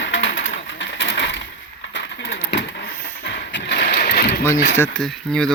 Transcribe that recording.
Bo niestety nie udało.